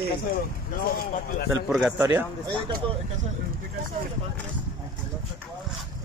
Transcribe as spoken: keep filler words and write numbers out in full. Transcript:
¿Del purgatorio? Oye, casa, casa, ¿qué casa de los patios?